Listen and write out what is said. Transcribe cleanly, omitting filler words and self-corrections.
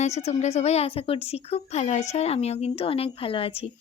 আছো তোমরা সবাই? আশা করছি খুব ভালো আছো, আর আমিও কিন্তু অনেক ভালো আছি।